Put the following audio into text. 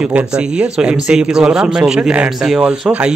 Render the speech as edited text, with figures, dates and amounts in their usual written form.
You can see here. So MCA program, so within MCA also.